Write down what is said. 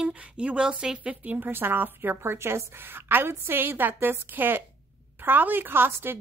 You will save 15% off your purchase. I would say that this kit probably costed